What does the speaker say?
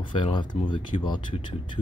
Hopefully I don't have to move the cue ball too